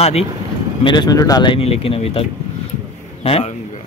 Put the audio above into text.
आदि मेरे उसमें तो डाला ही नहीं लेकिन अभी तक है।